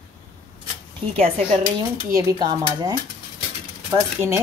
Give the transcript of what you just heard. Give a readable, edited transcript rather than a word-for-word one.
ठीक ऐसे कर रही हूँ कि ये भी काम आ जाए। बस इन्हें।